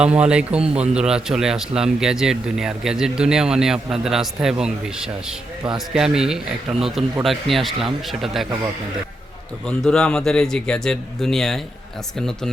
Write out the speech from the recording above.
আসসালামু আলাইকুম বন্ধুরা, চলে আসলাম গ্যাজেট দুনিয়ার। গ্যাজেট দুনিয়া মানে আপনাদের আস্থা এবং বিশ্বাস। তো আজকে আমি একটা নতুন প্রোডাক্ট নিয়ে আসলাম, সেটা দেখাবো আপনাদের। তো বন্ধুরা, আমাদের এই যে গ্যাজেট দুনিয়ায় আজকে নতুন